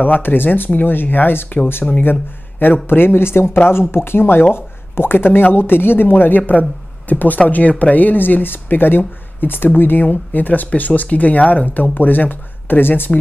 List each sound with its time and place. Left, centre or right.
0.0 s speech: left
1.8 s speech: centre
2.6 s speech: left